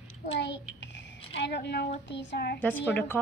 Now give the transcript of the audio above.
Like, I don't know what these are. That's for the